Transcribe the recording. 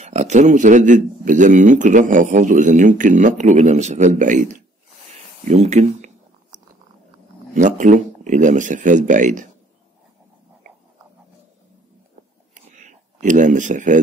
التيار المتردد بدل يمكن رفعه وخفضه، إذن يمكن نقله إلى مسافات بعيدة، يمكن نقله إلى مسافات بعيدة، إلى مسافات.